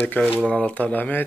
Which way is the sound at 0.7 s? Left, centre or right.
Left.